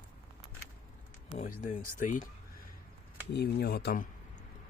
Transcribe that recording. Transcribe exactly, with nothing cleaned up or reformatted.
Ось де він стоїть. І в нього там.